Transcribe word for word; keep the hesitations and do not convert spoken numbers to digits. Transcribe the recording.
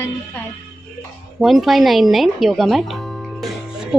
One five nine nine yoga mat.